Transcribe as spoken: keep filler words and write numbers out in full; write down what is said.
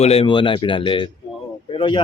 Kulay muna ipinalit. Oo. Pero yan.